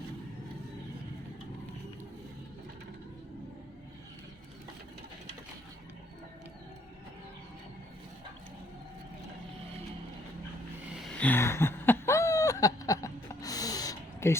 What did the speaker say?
Okay.